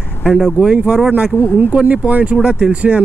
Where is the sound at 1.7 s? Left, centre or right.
Right.